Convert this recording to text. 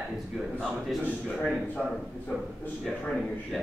Is good. Competition is good. Training, it's not, this is a training issue. Yeah.